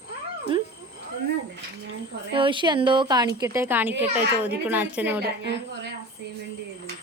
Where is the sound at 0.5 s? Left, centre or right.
Centre.